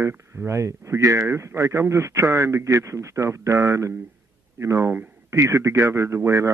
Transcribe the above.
Right. So, yeah, it's like I'm just trying to get some stuff done and, you know, piece it together the way that